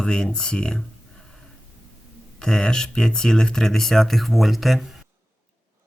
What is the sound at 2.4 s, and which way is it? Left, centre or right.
Speech, centre.